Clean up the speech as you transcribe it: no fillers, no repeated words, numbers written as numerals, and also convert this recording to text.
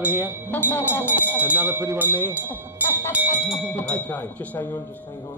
Here. Another pretty one there. Okay, just hang on, just hang on.